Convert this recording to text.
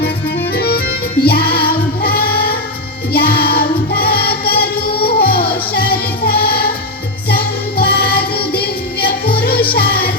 या उठा, या उठा, करू हो शर्थ, संपादु दिव्य पुरुषार्थ.